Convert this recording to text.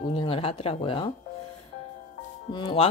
운행을 하더라고요.